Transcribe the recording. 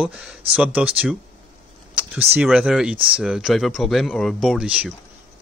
Swap those two to see whether it's a driver problem or a board issue.